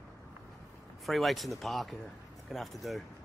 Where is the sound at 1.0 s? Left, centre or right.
Centre.